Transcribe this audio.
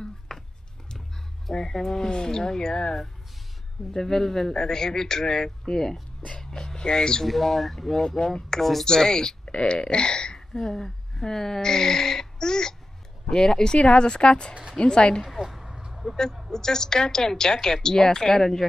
Oh yeah. The velvet. The heavy dress. Yeah. Yeah, it's warm, warm, warm clothes. Sister. Hey. Yeah, you see it has a skirt inside. It's a skirt and jacket. Yeah, skirt and jacket.